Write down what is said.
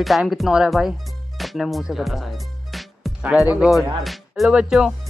Time कितना हो रहा है भाई, अपने मुंह से बता। Very good. Hello बच्चों।